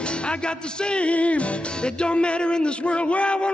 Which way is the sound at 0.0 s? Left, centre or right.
Left.